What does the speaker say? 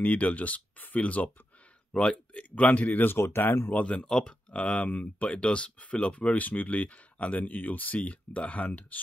Needle just fills up, right? Granted, it does go down rather than up, but it does fill up very smoothly, and then you'll see that hand.